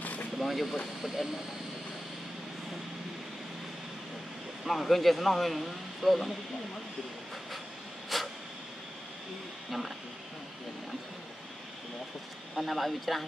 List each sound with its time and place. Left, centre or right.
0.0 s a sound: left
0.4 s vehicle: centre
1.0 s speech: centre
4.6 s speech: centre
8.1 s a sound: centre
12.5 s speech: centre